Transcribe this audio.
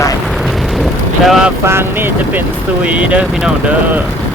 แต่ว่าฝั่งนี้จะเป็นซุยเด้อพี่น้องเด้อ